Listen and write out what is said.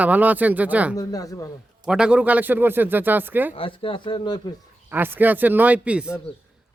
ভালো আছেন চাচা? আলহামদুলিল্লাহ, আছি ভালো। কটা গরু কালেকশন করছেন চাচা আজকে? আজকে আছে 9 পিস। আজকে আছে 9 পিস। 9 পিস।